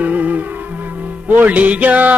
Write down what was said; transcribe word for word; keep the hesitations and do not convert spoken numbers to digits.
ஒளியா.